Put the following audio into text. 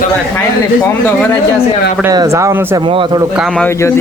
તો ભાઈ, finally form તો ભરાઈ ગયા છે. હવે આપણે જવાનું છે મોવા, થોડુંક કામ આવી ગયું.